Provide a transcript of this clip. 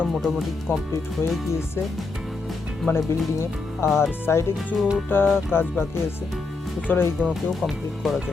মোটামুটি কমপ্লিট হয়ে গিয়েছে, মানে বিল্ডিংয়ে। আর সাইডে কিছুটা কাজ বাকি আছে, তো চলো এইগুলোকেও কমপ্লিট করা যাক।